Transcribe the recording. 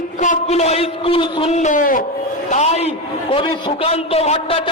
শিক্ষকগুলো school শূন্য। তাই কবি সুকান্ত ভট্টাচার্য।